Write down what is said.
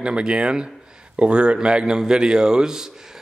Magnum again, over here at Magnum Videos.